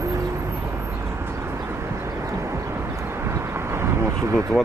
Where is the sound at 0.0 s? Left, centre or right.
Right.